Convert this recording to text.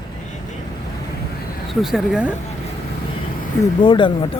చూశారుగా, ఇది బోర్డు అనమాట.